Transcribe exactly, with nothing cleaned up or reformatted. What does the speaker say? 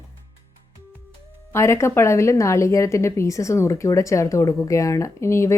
അരക്കപ്പളവിൽ നാളികേരത്തിന്റെ pieces നുറുക്കിയൂടെ ചേർത്ത് കൊടുക്കുകയാണ്. ഇനി ഇവ.